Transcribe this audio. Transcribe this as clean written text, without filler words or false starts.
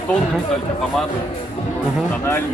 Тон, не только помаду, тональник.